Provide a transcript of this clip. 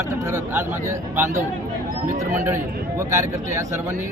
ठरत आज माझे बांधव, मित्रमंडळी व कार्यकर्ते या सर्वांनी.